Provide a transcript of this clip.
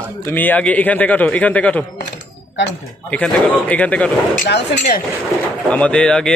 তুমি আগে এখান থেকে কাটো, এখান থেকে কাটো, এখান থেকে কাটো, এখান থেকে কাটো। আমাদের আগে।